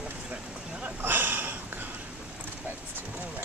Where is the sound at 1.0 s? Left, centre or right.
Right.